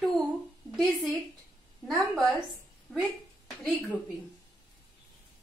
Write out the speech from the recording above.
Two digit numbers with regrouping.